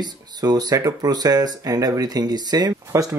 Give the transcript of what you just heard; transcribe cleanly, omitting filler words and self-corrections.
So setup process and everything is same. First